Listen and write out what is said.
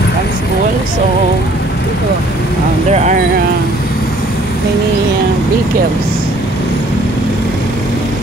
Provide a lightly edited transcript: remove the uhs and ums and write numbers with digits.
From school, so there are many vehicles.